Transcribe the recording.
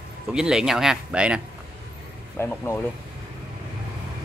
Cũng dính liền nhau ha, bệ nè. Bệ một nồi luôn.